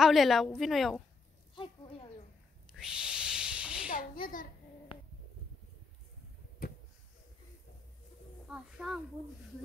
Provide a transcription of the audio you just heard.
Au, Lela, vino iau. Hai că o iau eu. Nu dau ea, dar... Așa am bun.